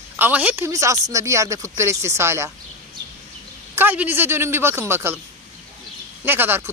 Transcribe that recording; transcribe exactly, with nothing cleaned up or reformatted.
Ama hepimiz aslında bir yerde putperestiz hala. Kalbinize dönün bir bakın bakalım. Ne kadar put.